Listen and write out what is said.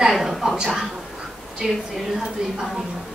代的爆炸，这个词也是他自己发明的。